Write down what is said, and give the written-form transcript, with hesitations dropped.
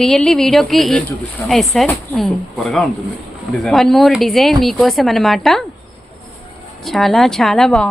Really వీడియోకి. Design చూపిస్తాను. Yes sir. Super గా ఉంటుంది design. One more design మీకోసం అనమాట. చాలా చాలా బాగుంది.